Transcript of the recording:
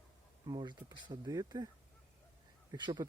Можете посадити. Якщо